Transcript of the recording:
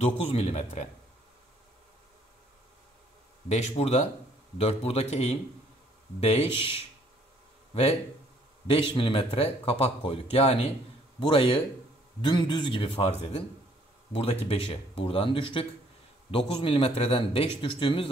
9 milimetre. 5 burada, 4 buradaki eğim, 5 ve 5 milimetre kapak koyduk. Yani burayı dümdüz gibi farz edin. Buradaki 5'i buradan düştük. 9 milimetreden 5 düştüğümüz